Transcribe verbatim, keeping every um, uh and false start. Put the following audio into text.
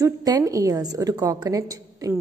To ten years ഒരു coconut.